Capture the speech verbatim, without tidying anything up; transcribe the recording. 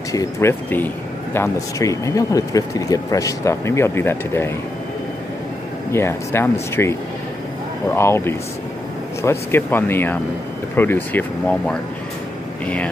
To Thrifty down the street. Maybe I'll go to Thrifty to get fresh stuff. Maybe I'll do that today. Yeah, it's down the street. Or Aldi's. So let's skip on the, um, the produce here from Walmart. And